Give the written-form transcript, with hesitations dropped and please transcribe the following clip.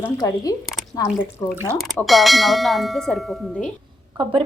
కడిగి నానబెట్టుకుందాం. ఒక half an hour నానితే సరిపోతుంది. కొబ్బరి.